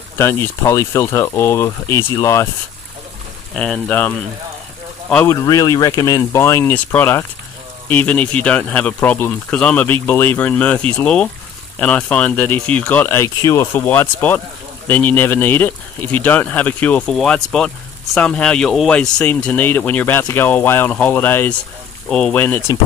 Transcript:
Don't use Polyfilter or Easy Life. And I would really recommend buying this product even if you don't have a problem, because I'm a big believer in Murphy's Law, and I find that if you've got a cure for white spot, then you never need it. If you don't have a cure for white spot, somehow you always seem to need it when you're about to go away on holidays or when it's important.